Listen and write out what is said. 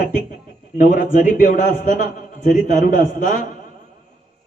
नवरा जरी बेवडा असला ना, जरी दारुडा असला.